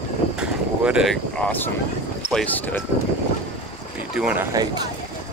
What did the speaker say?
What an awesome place to be doing a hike.